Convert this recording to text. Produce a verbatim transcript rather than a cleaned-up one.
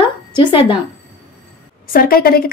చూసేద్దాం. సొరకాయ కర్రీకి.